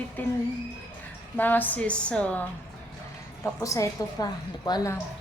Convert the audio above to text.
Mga sis, so, tapos ito pa, hindi ko alam.